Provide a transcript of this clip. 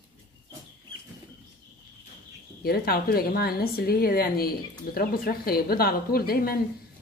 يا ريت على طول يا جماعة الناس اللي هي يعني بتربي فراخ بيض على طول دايما.